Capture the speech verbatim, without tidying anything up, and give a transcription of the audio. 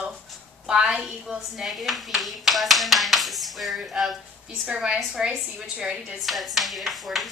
Y equals negative b plus or minus the square root of b squared minus four a c, which we already did, so that's negative forty.